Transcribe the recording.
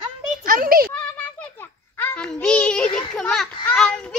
Ambi. Ambi. Ambi.